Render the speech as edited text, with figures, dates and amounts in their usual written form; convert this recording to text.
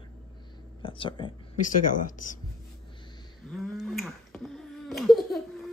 That's all right. We still got lots.